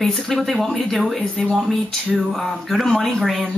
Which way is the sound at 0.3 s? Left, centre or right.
Centre.